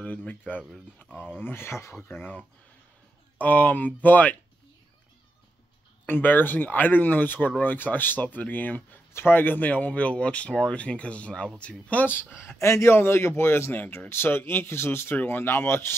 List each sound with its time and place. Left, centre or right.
0.0 s speech: centre; by 2.0 s left
2.0 s speech: left
6.0 s speech: left
11.9 s speech: left
12.5 s speech: left